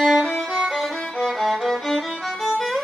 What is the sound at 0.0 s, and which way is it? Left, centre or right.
Violin, centre.